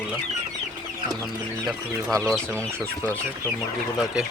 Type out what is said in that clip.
আলহামদুলিল্লাহ খুবই ভালো আছে এবং সুস্থ আছে। তো মুরগিগুলোকে